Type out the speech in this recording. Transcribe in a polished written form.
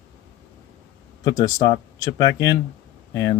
Put the stock chip back in and